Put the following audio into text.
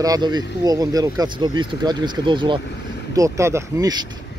Radovi u ovom delu kad se dobije isto građevinska dozvola, do tada ništa.